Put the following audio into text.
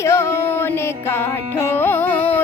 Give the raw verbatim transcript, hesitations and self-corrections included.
ને કાંઠો.